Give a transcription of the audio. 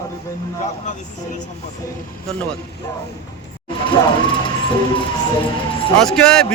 Truck ওনার অ্যাসোসিয়েশনের সম্পাদক। ধন্যবাদ। আজকে।